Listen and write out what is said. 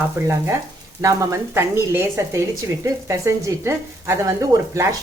சாப்பிடலாங்க. நாம வந்து தண்ணி லேசாக தெளிச்சு விட்டு பிசைஞ்சிட்டு அதை வந்து ஒரு பிளாஸ்டிக்.